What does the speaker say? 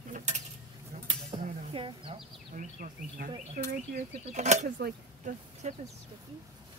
Here. But for rapier typically, because like the tip is sticky.